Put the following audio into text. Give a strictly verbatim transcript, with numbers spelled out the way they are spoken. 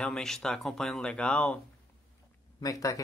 Realmente está acompanhando legal, como é que tá a